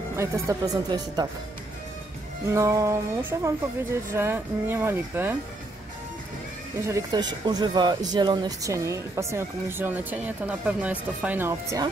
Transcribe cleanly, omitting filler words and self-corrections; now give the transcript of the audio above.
No i tester prezentuje się tak. No, muszę Wam powiedzieć, że nie ma lipy. Jeżeli ktoś używa zielonych cieni i pasują komuś zielone cienie, to na pewno jest to fajna opcja.